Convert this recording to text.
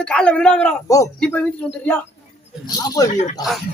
காலைல விழுடாங்கிறான். ஓ. நீ போய் வீட்டுக்கு வந்துடுறியா? நான் போய் வீரத்தா.